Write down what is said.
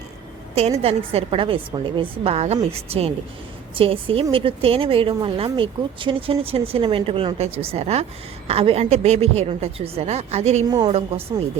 తేనె దానికి సరిపడా వేసుకోండి. వేసి బాగా మిక్స్ చేయండి. చేసి మీరు తేనె వేయడం వల్ల మీకు చిన్న చిన్న చిన్న చిన్న వెంట్రుకలు ఉంటాయి చూసారా, అవి అంటే బేబీ హెయిర్ ఉంటాయి చూసారా, అది రిమూవ్ అవడం కోసం ఇది.